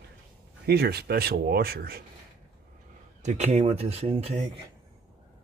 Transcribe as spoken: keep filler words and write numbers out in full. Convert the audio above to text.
These are special washers that came with this intake.